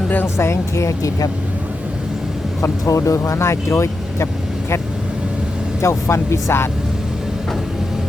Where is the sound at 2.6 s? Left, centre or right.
Left.